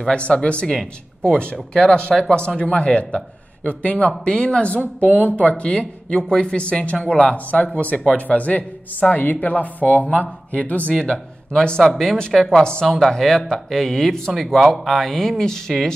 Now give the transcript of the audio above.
Vai saber o seguinte: poxa, eu quero achar a equação de uma reta. Eu tenho apenas um ponto aqui e o coeficiente angular. Sabe o que você pode fazer? Sair pela forma reduzida. Nós sabemos que a equação da reta é y igual a mx.